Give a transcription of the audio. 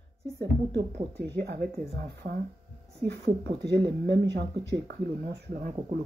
Si c'est pour te protéger avec tes enfants, s'il faut protéger les mêmes gens que tu écris le nom sur la main Coco.